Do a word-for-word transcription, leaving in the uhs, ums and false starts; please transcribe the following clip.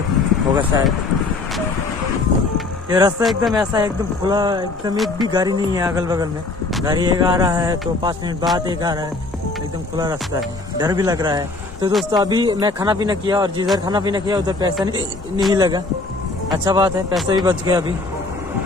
होगा शायद। ये रास्ता एकदम ऐसा है, एकदम खुला, एकदम एक भी गाड़ी नहीं है अगल बगल में। गाड़ी एक आ रहा है तो पाँच मिनट बाद एक आ रहा है, एकदम खुला रास्ता है, डर भी लग रहा है। तो दोस्तों अभी मैं खाना पीना किया और जिधर खाना पीना किया उधर पैसा नहीं, नहीं लगा, अच्छा बात है, पैसा भी बच गया अभी।